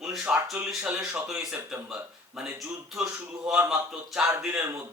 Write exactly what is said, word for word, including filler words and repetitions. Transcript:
উনিশশো আটচল্লিশ সালের সতেরোই সেপ্টেম্বর, মানে যুদ্ধ শুরু হওয়ার মাত্র চার দিনের মধ্যে।